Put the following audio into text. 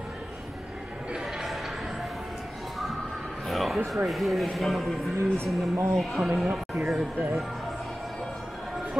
This right here is one of the views in the mall coming up here. The